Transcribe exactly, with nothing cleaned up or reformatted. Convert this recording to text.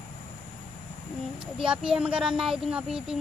ඉතින් අපි එහෙම කරන්නේ නැහැ. ඉතින් අපි ඉතින්.